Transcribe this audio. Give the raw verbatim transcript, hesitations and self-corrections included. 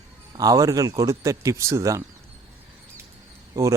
அவர்கள் கொடுத்த டிப்ஸு தான். ஒரு.